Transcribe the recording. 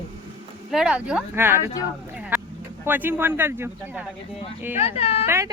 લડ આવજો હો. હા, પહોંચીને ફોન કરજો. એ. ટાટા.